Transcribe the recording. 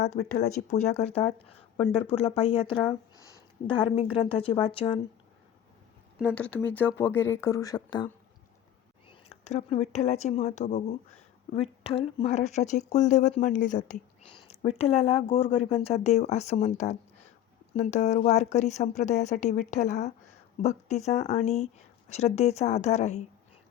विठ्ठलाची पूजा करतात. पंढरपूरला पायी यात्रा, धार्मिक ग्रंथाचे वाचन, नंतर तुम्ही जप वगैरे करू शकता. तर आपण विठ्ठलाचे महत्त्व बघू. विठ्ठल महाराष्ट्राचे कुलदैवत मानले जाते. विठ्ठलाला गोरगरिबांचा देव असं म्हणतात. नंतर वारकरी संप्रदायासाठी विठ्ठल हा भक्तीचा आणि श्रद्धेचा आधार आहे.